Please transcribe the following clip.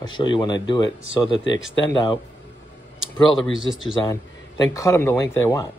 I'll show you when I do it, so that they extend out, put all the resistors on, then cut them the length I want.